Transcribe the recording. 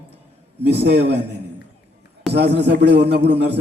Miss అయ్యేవాడిని నేను. శాసనసభ్యుడిగా ఉన్నప్పుడు.